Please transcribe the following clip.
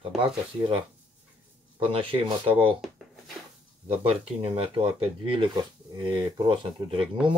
Tabakas yra panašiai matavau dabartiniu metu apie 12% drėgnumo.